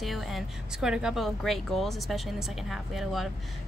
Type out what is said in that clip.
And we scored a couple of great goals, especially in the second half. We had a lot of